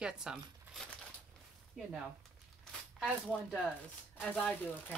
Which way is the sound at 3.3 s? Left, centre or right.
Centre.